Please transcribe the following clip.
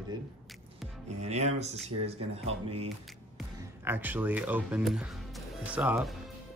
And Amisys here is gonna help me actually open this up.